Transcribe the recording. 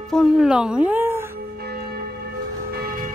Phone lang. Yeah.